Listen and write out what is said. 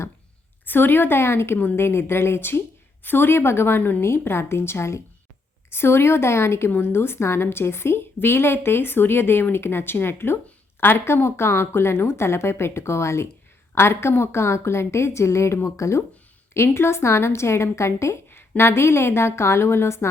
సూర్యోదయానికి ముందే నిద్రలేచి సూర్యభగవానుణ్ణి ప్రార్థించాలి. సూర్యోదయానికి ముందు స్నానం చేసి వీలైతే సూర్యదేవునికి నచ్చినట్లు అర్క మొక్క ఆకులను తలపై పెట్టుకోవాలి. అర్క మొక్క ఆకులంటే జిల్లేడు మొక్కలు. ఇంట్లో స్నానం చేయడం కంటే నది లేదా కాలువలో స్నానం.